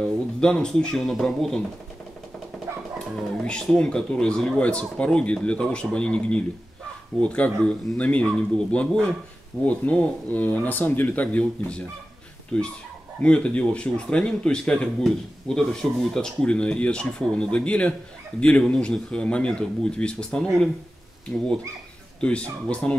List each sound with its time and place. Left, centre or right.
0.4 s speech: centre
3.3 s speech: centre
22.2 s speech: centre